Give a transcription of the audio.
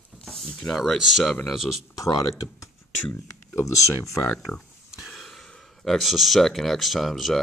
You cannot write 7 as a product of two of the same factor. X to the second, x times